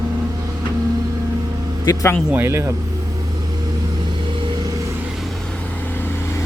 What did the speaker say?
ติดฟังหวยเลยครับ